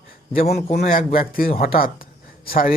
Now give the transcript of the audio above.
যেমন কোনো এক ব্যক্তির হঠাৎ শারীরিক।